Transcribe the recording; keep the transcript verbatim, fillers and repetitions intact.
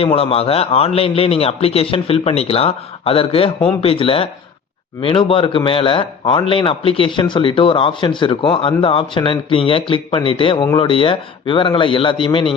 மூலமாக ஆன்லைன்லேயே நீங்கள் அப்ளிகேஷன் ஃபில் பண்ணிக்கலாம். அதற்கு ஹோம் பேஜில் மெனு பாருக்கு மேலே ஆன்லைன் அப்ளிகேஷன் சொல்லிட்டு ஒரு ஆப்ஷன்ஸ் இருக்கும். அந்த ஆப்ஷனை நீங்கள் கிளிக் பண்ணிவிட்டு உங்களுடைய விவரங்களை எல்லாத்தையுமே நீங்கள்.